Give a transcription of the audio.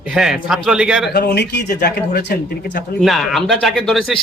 হ্যাঁ, ছাত্রলীগের। এখন উনি কি যে যাকে ধরেছেন তিনি কি ছাত্রলীগ? না, আমরা যাকে ধরেছি।